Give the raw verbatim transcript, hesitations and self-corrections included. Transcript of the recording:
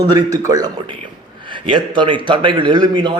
சுதந்திரித்துக் கொள்ள முடியும். எத்தனை தடைகள் எழும்பினாலும்.